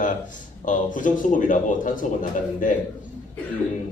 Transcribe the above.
부정수급이라고 단속을 나가는데.